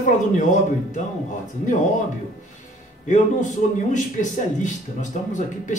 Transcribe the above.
Falar do nióbio então, Rod. O nióbio, eu não sou nenhum especialista, nós estamos aqui.